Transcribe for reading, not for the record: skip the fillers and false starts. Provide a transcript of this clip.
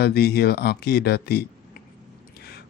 Hadhil aqidati.